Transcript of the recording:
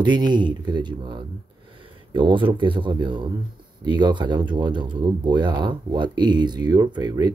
어디니? 이렇게 되지만 영어스럽게 해석하면 네가 가장 좋아하는 장소는 뭐야? What is your favorite